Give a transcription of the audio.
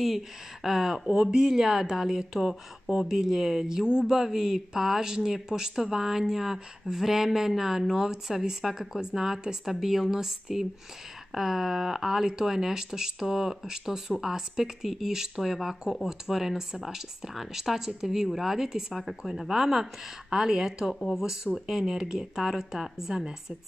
Obilja, da li je to obilje ljubavi, pažnje, poštovanja, vremena, novca, vi svakako znate, stabilnosti, ali to je nešto što su aspekti i što je ovako otvoreno sa vaše strane. Šta ćete vi uraditi, svakako je na vama, ali eto, ovo su energije tarota za mesec.